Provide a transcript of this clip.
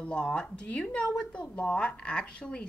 Law. Do you know what the law actually